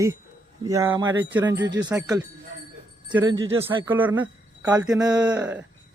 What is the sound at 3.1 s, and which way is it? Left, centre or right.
Speech, centre.